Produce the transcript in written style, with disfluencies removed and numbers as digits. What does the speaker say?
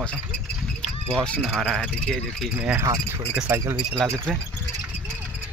मौसम बहुत सुनहरा है। देखिए जो कि मैं हाथ छोड़ के साइकिल भी चला लेते हैं।